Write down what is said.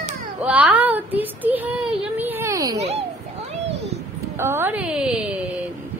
Wow, tasty है, yummy है। Orange.